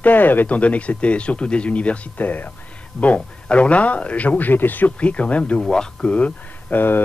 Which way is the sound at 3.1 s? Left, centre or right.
Left.